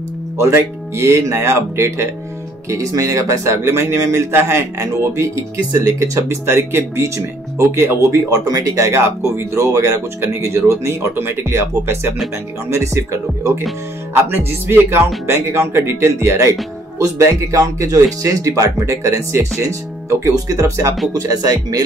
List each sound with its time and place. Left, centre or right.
0.4 s speech: right
2.7 s speech: right
5.8 s speech: right
8.3 s speech: right
14.3 s speech: right
21.1 s speech: right